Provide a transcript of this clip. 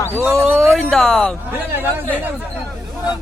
Govinda.